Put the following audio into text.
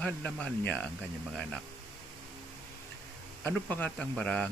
Mahal na mahal niya ang kanyang mga anak. Ano pa nga't ang marahang